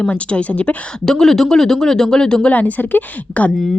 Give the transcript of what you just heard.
మంచి చాయిస్ అని చెప్పి దొంగలు దొంగలు దొంగలు దొంగలు దొంగలు అనేసరికి ఇంకా.